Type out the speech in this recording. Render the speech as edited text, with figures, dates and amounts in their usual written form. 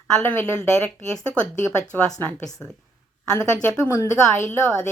అల్లం వెల్లుల్లి డైరెక్ట్గా వేస్తే కొద్దిగా పచ్చివాసన అనిపిస్తుంది. అందుకని చెప్పి ముందుగా ఆయిల్లో.